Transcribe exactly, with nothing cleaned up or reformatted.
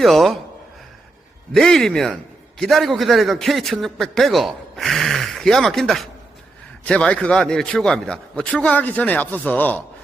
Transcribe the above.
내일이면 기다리고 기다리던 케이 천육백 백어, 기가 막힌다. 제 바이크가 내일 출고합니다. 뭐 출고하기 전에 앞서서.